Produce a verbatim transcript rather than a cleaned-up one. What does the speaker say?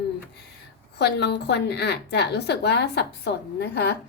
คนบางคนอาจจะรู้สึกว่าสับสนนะคะ